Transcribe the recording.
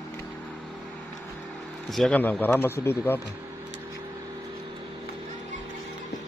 Isi akang dalam karamba sudah itu kapa?